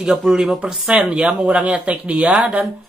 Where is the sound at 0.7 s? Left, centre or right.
Centre.